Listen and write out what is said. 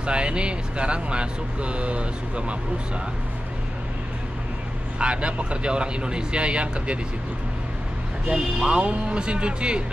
Saya ini sekarang masuk ke Sugama Prusa. Ada pekerja orang Indonesia yang kerja di situ. Mau mesin cuci.